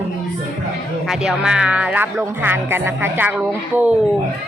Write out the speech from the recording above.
ค่ะเดี๋ยวมารับลงทานกันนะคะ จากหลวงปู่